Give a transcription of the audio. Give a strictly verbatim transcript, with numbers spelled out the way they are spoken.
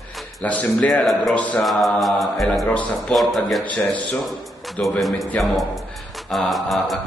L'assemblea è la grossa, è la grossa porta di accesso dove mettiamo a, a, a